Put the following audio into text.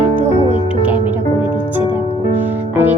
তো ও একটু ক্যামেরা করে দিচ্ছে দেখো। আর।